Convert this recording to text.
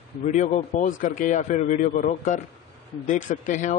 Video को pause करके या फिर वीडियो को रोक कर देख सकते हैं।